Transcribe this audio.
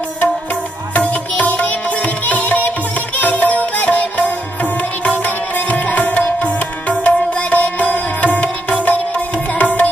फुलगे रे फुलगे रे फुलगे सुवर मोर, सुंदर डोंगर परसा के फूल, सुवर मोर, सुंदर डोंगर परसा के।